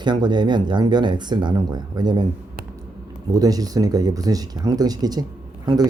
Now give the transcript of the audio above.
한 거냐면 양변에 x를 나눈 거야. 왜냐면 모든 실수니까 이게 무슨 식이야? 항등식이지? 항등식.